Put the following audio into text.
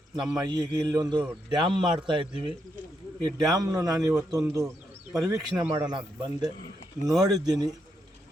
ನಮ್ಮ ಈಗ ಇಲ್ಲೊಂದು ಡ್ಯಾಮ್ ಮಾಡ್ತಾ ಇದ್ದೀವಿ. ಈ ಡ್ಯಾಮ್ನ ನಾನು ಇವತ್ತೊಂದು ಪರಿವೀಕ್ಷಣೆ ಮಾಡೋಣ ಅಂತ ಬಂದೆ, ನೋಡಿದ್ದೀನಿ.